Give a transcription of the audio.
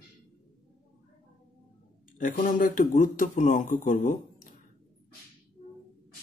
এখন আমরা একটা গুরুত্বপূর্ণ অঙ্ক করব।